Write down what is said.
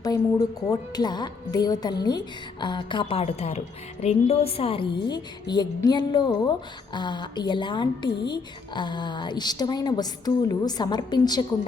33 కోట్ల దేవతల్ని కాపాడుతారు. రెండోసారి యజ్ఞంలో ఎలాంటి ఇష్టమైన వస్తువులు సమర్పించకుండా.